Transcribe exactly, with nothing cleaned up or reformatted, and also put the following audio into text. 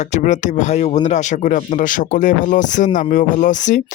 চাকরিপ্রার্থী ভাই ও বোনেরা, আশা করি আপনারা সকলে ভালো আছেন, আমিও ভালো আছি।